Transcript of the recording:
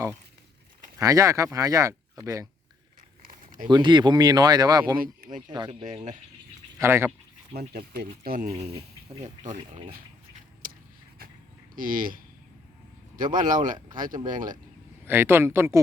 เอา หายากครับ หายากสะแบง พื้นที่ผมมีน้อยแต่ว่าผม ไม่ใช่สะแบงนะ อะไรครับ มันจะเป็นต้นเขาเรียกต้นอะไรนะ ที่ แถวบ้านเราแหละคล้ายสะแบงแหละ ไอ้ต้นกุ